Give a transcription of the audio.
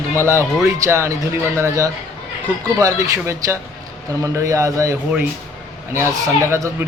तुम्हाला होळीच्या आणि धुलीवंदनाच्या खूप खूप हार्दिक शुभेच्छा. तर मंडळी, आज आहे होळी आणि आज संध्याकाळचाच व्हिडिओ.